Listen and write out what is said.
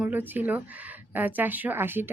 মূল্য ছিল 480 টাকা।